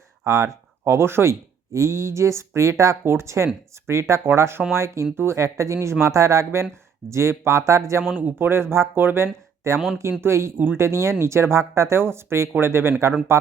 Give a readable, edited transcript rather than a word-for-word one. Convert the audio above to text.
আর অবশ্যই এই যে স্প্রেটা করছেন, স্প্রেটা করার সময় কিন্তু একটা জিনিস মাথায় রাখবেন যে পাতার যেমন উপরের ভাগ করবেন, তেমন কিন্তু এই উল্টে নিয়ে নিচের ভাগটাতেও স্প্রে করে দেবেন, কারণ।